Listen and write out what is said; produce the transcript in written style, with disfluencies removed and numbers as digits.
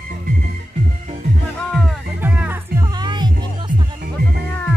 बैसागु फासियावहाय 10 थाखानि।